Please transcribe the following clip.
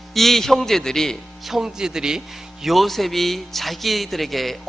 이 형제들이 요셉이 자기들에게